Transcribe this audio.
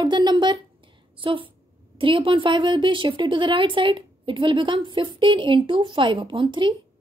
The number. So 3 upon 5 will be shifted to the right side. It will become 15 into 5 upon 3.